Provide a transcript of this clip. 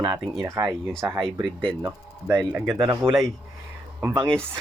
Nating inakay, yung sa hybrid din, no? Dahil ang ganda ng kulay. Ang bangis.